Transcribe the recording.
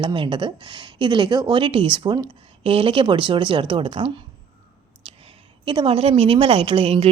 വേണ്ടത്. ഇതിലേക്ക് 1 ടീസ്പൂൺ ഏലക്ക പൊടിച്ചോട് ചേർത്ത് കൊടുക്കാം. ഇത് വളരെ മിനിമലായിട്ടുള്ള.